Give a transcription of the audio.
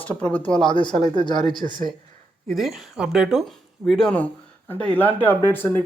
రాష్ట్ర ప్రభుత్వాలు ఆదేశాలు అయితే జారీ చేసాయి. ఇది అప్డేటు. వీడియోను అంటే ఇలాంటి అప్డేట్స్ అన్ని.